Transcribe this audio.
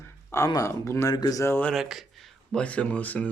Ama bunları göze alarak başlamalısınız.